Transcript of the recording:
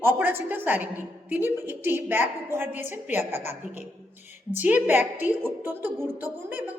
অপরাজিতা সারেঙ্গি তিনি একটি ব্যাগ উপহার দিয়েছেন প্রিয়াঙ্কা গান্ধীকে, যে ব্যাগটি অত্যন্ত গুরুত্বপূর্ণ এবং